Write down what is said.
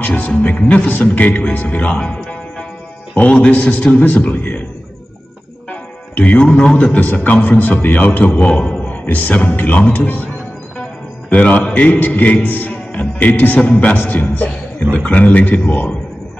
Arches and magnificent gateways of Iran. All this is still visible here. Do you know that the circumference of the outer wall is 7 kilometers? There are 8 gates and 87 bastions in the crenellated wall.